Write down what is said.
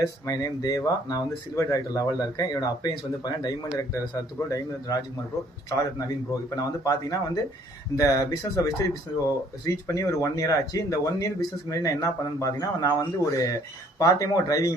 My name தேவா. நான் வந்து silver director லெவலில் இருக்கேன். என்னோட அப்ளைன்ஸ் வந்து பார்த்தீங்கன்னா diamond director Sathu bro, diamond Rajkumar bro, star Naveen bro. இப்போ நான் வந்து பார்த்தீங்கன்னா வந்து இந்த business Vestige business reach பண்ணி ஒரு 1 இயர் ஆச்சு. இந்த 1 இயர் பிஸ்னஸ்க்கு முன்னாடி நான் என்ன பண்ணேன்னு பார்த்தீங்கன்னா, நான் வந்து ஒரு பார்ட் டைமாக ஒரு டிரைவிங்.